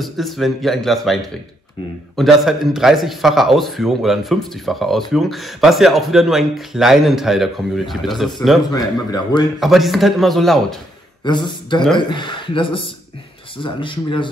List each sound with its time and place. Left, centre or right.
0.0 s speech: centre
8.7 s speech: centre
9.6 s speech: centre
11.2 s speech: centre